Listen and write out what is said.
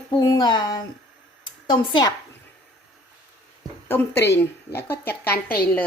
ปรุง ต้มแซ่บ ต้มตรีนแล้วก็จัดการตรีนเลย